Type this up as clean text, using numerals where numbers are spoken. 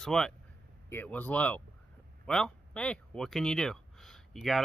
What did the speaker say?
Guess what? It was low. Well, hey, what can you do? You got